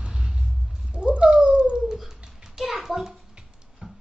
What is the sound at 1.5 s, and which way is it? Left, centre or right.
Dog, right.